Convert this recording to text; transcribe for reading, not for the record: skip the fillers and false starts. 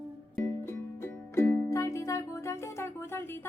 달디 달고 달디 달고 달디.